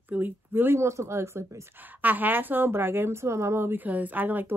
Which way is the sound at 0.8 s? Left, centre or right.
Right.